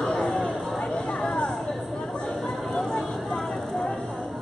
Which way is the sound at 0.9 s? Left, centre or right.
Centre.